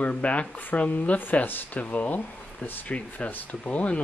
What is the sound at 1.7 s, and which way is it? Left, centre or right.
Speech, left.